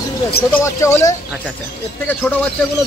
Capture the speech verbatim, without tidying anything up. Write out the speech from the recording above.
ছোট বাচ্চা হলে, আচ্ছা আচ্ছা, এর থেকে ছোট বাচ্চাগুলো।